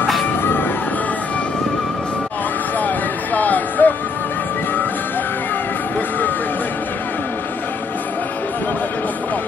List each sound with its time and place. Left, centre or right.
0.4 s music: left
3.3 s music: left